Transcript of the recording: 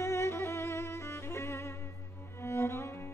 (no speech)